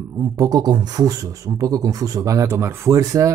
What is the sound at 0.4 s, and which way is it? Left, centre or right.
Speech, right.